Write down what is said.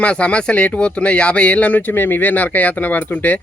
మా సమస్యలు ఎటు పోతున్నాయి? 50 ఏళ్ల నుంచి మేము ఇవే నరకయాతన పడుతుంటే.